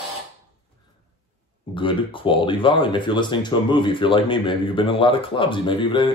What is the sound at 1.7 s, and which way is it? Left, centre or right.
Speech, centre.